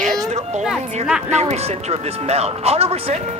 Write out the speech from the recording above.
Edge, they're only near the very center of this mound. 100%